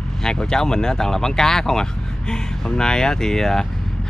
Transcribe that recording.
Hai cậu cháu mình toàn là bán cá không à. Hôm nay thì.